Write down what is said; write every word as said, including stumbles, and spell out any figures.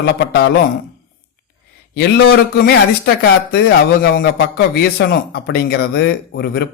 சொல்லப்பட்டாலும் எல்லோருக்குமே அதிர்ஷ்ட காத்து அவங்க அவங்க பக்கம் வீசணும் அப்படிங்கிறது ஒரு விருப்பம்.